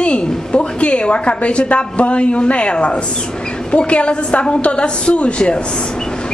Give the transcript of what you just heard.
Sim, porque eu acabei de dar banho nelas. Porque elas estavam todas sujas.